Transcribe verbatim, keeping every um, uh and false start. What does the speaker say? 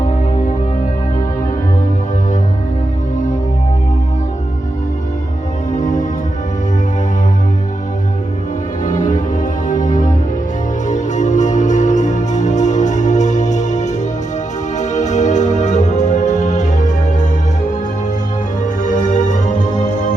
(no speech)